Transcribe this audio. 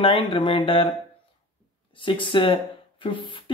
9 remainder 6. 50.